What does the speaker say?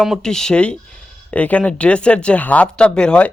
মোটামুটি সেই এখানে ড্রেসের যে হাতটা বের হয়।